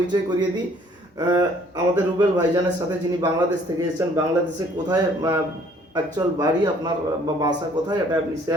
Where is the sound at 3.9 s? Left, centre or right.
Centre.